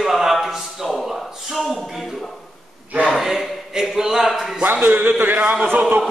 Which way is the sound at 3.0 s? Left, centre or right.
Centre.